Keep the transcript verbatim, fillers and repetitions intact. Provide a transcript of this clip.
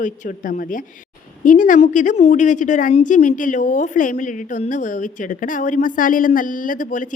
ഒഴിച്ചു കൊടുത്താൽ മതിയേ. ഇനി നമുക്കിത് മൂടി വെച്ചിട്ട് ഒരു അഞ്ച് മിനിറ്റ് ലോ ഫ്ലെയിമിൽ ഇട്ടിട്ട് ഒന്ന് വേവിച്ചെടുക്കണം. ആ ഒരു മസാലയെല്ലാം നല്ലതുപോലെ.